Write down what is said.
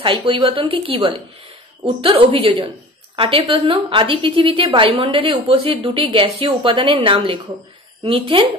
স্থায়ী পরিবর্তনকে কি বলে? উত্তর অভিযোজন। আটের প্রশ্ন, আদি পৃথিবীতে বায়ুমণ্ডলে উপস্থিত দুটি গ্যাসীয় উপাদানের নাম লেখো। মিথেন।